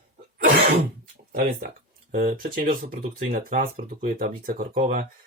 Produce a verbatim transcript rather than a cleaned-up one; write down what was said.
A więc tak, przedsiębiorstwo produkcyjne Trans produkuje tablice korkowe.